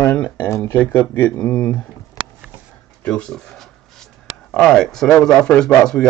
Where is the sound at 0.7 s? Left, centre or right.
Left.